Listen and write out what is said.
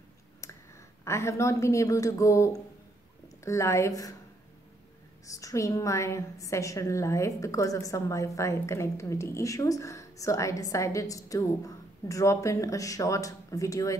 I have not been able to go live, stream my session live because of some Wi-Fi connectivity issues. So I decided to drop in a short video.